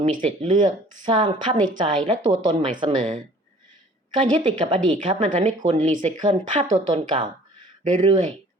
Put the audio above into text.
มีสิทธิ์เลือกสร้างภาพในใจและตัวตนใหม่เสมอ การยึดติดกับอดีตครับ มันทำให้คุณรีไซเคิลภาพตัวตนเก่า เรื่อยๆ